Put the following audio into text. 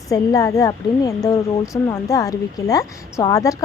செல்லாது அப்படின்னு எந்த ஒரு ரூல்ஸும் வந்து அறிவிக்கலை. ஸோ ஆதார்.